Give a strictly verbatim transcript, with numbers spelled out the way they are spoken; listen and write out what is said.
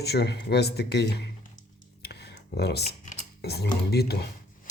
Весь такий. Зараз зніму біту.